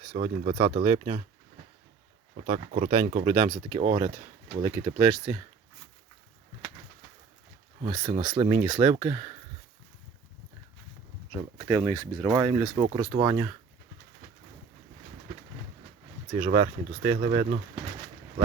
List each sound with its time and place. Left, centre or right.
0.1 s speech: right
2.5 s speech: right
7.8 s speech: centre
11.3 s speech: centre
16.4 s speech: right